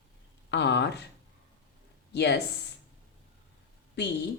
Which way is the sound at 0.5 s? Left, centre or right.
Left.